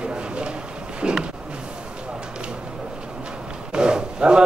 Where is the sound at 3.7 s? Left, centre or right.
Right.